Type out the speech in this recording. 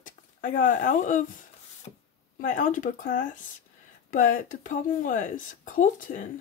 I got out of my algebra class, but the problem was Colton.